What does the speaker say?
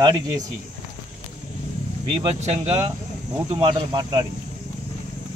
దాడి చేసి బీభత్సంగా బూతు మాటలు మాట్లాడి.